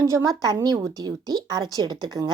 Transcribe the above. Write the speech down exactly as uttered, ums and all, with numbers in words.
கொஞ்சமாக தண்ணி ஊற்றி ஊற்றி அரைச்சி எடுத்துக்குங்க.